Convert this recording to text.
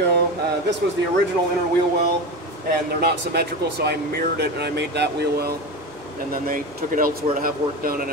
This was the original inner wheel well, and they're not symmetrical, so I mirrored it and I made that wheel well, and then they took it elsewhere to have work done, and